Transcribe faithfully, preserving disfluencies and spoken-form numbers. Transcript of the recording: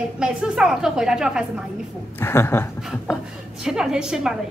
每次上完课回家就要开始买衣服。我前两天先买了。